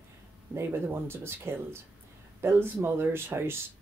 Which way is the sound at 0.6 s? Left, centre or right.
Right.